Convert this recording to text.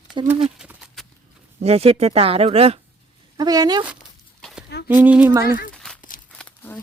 เช็ดมือ อย่าเช็ดแต่ตาเด้อเด้อ เอาไปอันนี้ นี่นี่นี่มานี่